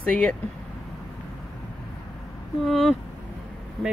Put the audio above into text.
See it? Maybe.